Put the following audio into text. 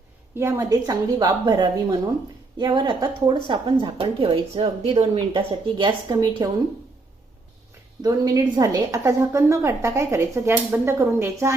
यामध्ये चांगली वाफ भरावी म्हणून यावर आता थोडंसं आपण झाकण ठेवायचं, अगदी 2 मिनिटासाठी, गॅस कमी ठेवून. 2 मिनिट झाले. आता झाकण न काढता काय करायचं, गॅस बंद करून द्यायचा.